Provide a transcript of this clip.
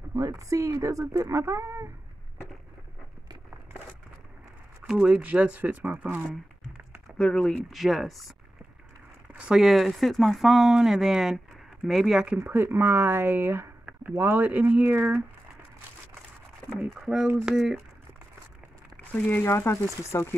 Let's see, does it fit my phone? Oh, it just fits my phone. Literally just. So yeah, it fits my phone, and then maybe I can put my wallet in here. Let me close it. So yeah, y'all, I thought this was so cute.